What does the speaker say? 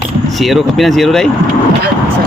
Zero kapinan, zero day.